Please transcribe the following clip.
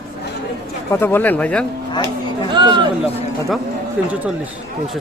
কত বললেন ভাইজান? কত? 340। 300।